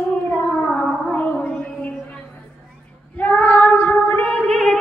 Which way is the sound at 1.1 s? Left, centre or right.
Left.